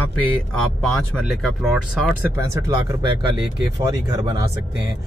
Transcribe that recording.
पे आप 5 मरले का प्लॉट 60 से 65 लाख रुपए का लेके फौरी घर बना सकते हैं।